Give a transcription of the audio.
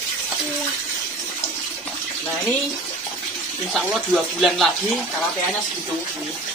Nah, ini insya Allah 2 bulan lagi kalateanya segitu ini.